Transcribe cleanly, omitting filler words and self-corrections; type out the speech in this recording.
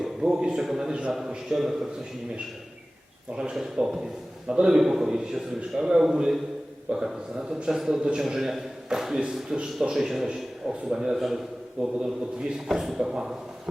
Było kiedyś przekonanie, że nad kościołem, nad kaplicą się nie mieszka. Można mieszkać pod, więc na dole były pokoje, gdzie siostry mieszkały, a u góry była kaplica. No to przez to dociążenia, jak tu jest 168 osób, a nieraz nawet było podobno po 200 kapłanów.